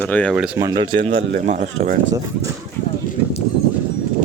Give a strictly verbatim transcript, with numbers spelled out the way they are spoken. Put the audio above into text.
तर यावेळेस मंडळ चेंज झालेलं आहे महाराष्ट्र बँडचं.